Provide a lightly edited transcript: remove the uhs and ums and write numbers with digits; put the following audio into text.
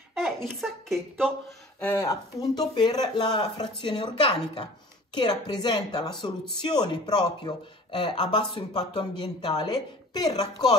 È il sacchetto appunto per la frazione organica, che rappresenta la soluzione proprio a basso impatto ambientale per raccogliere.